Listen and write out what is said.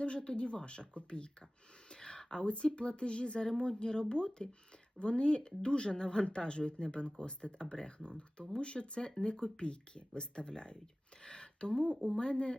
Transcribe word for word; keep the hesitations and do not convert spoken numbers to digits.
Це вже тоді ваша копійка. А оці платежі за ремонтні роботи, вони дуже навантажують Nebenkostenabrechnung, тому що це не копійки виставляють. Тому у мене.